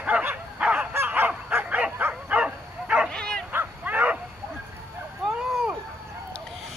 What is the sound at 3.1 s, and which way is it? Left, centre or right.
Bow-wow, centre.